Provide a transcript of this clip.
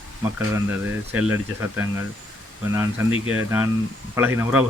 மக்கள் வந்தது, செல் அடித்த சத்தங்கள், இப்போ நான் பழகின உறவு.